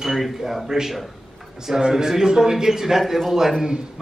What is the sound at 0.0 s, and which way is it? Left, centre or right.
Speech, centre.